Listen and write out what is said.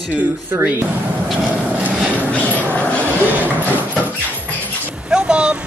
2, 3. Hill bomb!